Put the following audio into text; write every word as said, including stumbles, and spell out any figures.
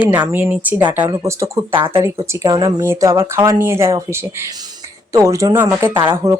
নামিয়ে নিচ্ছি ডাঁটা আলু পোস্ত। খুব তাড়াতাড়ি করছি, কেননা মেয়ে তো আবার খাবার নিয়ে যায় অফিসে, তো ওর জন্য আমাকে তাড়াহুড়ো।